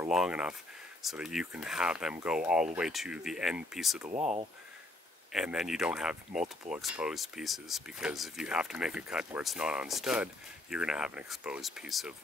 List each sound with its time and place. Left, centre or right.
0.0 s speech: centre
4.1 s speech: right
5.3 s speech: centre